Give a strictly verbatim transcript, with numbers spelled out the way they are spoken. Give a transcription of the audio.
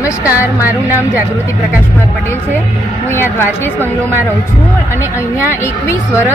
નમસ્કાર, મારું નામ જાગૃતિ પ્રકાશકુમાર પટેલ છે. હું અહીંયા દ્વારકેશ બંગલોમાં રહું છું અને અહીંયા એકવીસ વર્ષ.